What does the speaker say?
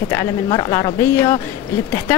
إعلام المرأة العربية اللي بتهتم.